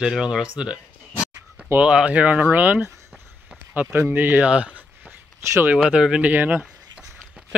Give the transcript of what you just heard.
Updated on the rest of the day. Well, out here on a run, up in the chilly weather of Indiana.